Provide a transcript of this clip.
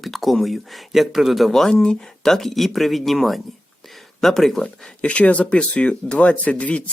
Під комою, як при додаванні, так і при відніманні. Наприклад, якщо я записую 22.